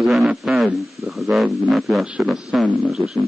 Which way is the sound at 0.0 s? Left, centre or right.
Centre.